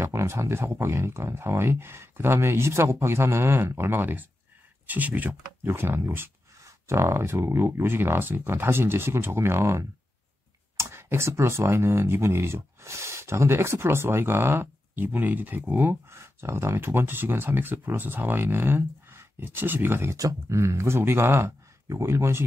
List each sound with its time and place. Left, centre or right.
0.0 s speech: right
5.7 s speech: right
16.1 s speech: right
20.2 s speech: right